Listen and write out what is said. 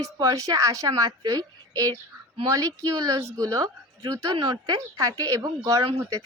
স্পর্শে আসা মাত্রই এর মলিকিউলসগুলো দ্রুত নড়তে থাকে এবং গরম হতে।